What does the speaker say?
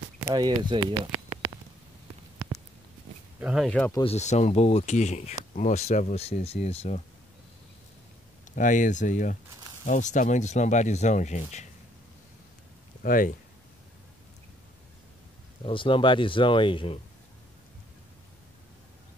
Aí, isso aí, ó. Arranjar uma posição boa aqui, gente. Vou mostrar pra vocês isso, ó. Aí, isso aí, ó. Olha os tamanhos dos lambarizão, gente. Aí. Olha os lambarizão aí, gente.